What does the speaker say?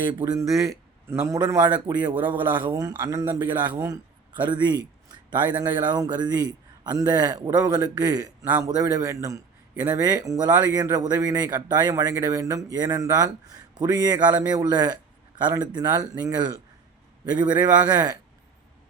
புரிந்து நம்முடன் வாழக்கூடிய உறவுகளாகவும் அண்ணன் தம்பிகளாகவும் கருதி, தாய் தங்கைகளாகவும் கருதி அந்த உறவுகளுக்கு நாம் உதவிட வேண்டும். எனவே உங்களால் இயன்ற உதவியினை கட்டாயம் வழங்கிட வேண்டும். ஏனென்றால் குறுகிய காலமே உள்ள காரணத்தினால் நீங்கள் வெகு விரைவாக.